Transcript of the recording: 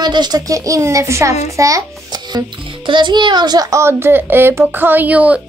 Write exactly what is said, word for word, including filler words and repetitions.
Mamy też takie inne w szafce. To zacznijmy może od y, pokoju.